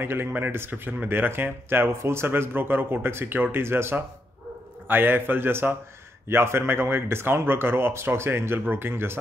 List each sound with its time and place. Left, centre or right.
0.0 s speech: right